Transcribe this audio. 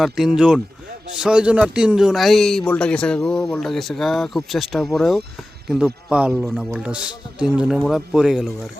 আর তিনজন, ছয়জন আর তিনজন। এই বলটা গেছে গো, বলটা গেছে গা। খুব চেষ্টার পরেও কিন্তু পারলো না বলটা, তিনজনের মোড়া পড়ে গেল আর।